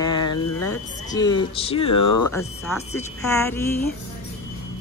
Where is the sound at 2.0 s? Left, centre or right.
Left.